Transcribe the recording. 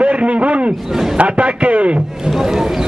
Ningún ataque.